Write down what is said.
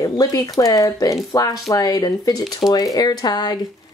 Lippie clip and flashlight and fidget toy, AirTag.